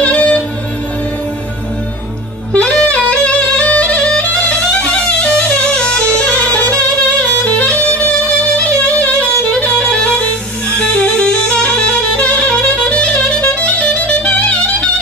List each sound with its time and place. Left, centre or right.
0.0 s music: centre
2.5 s music: centre